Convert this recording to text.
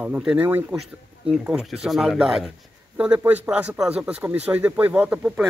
Não tem nenhuma inconstitucionalidade. Então depois passa para as outras comissões, depois volta para o pleno.